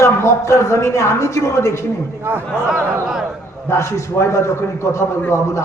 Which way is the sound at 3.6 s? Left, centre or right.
Left.